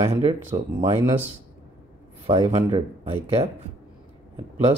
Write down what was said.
500, so minus 500 I cap and plus.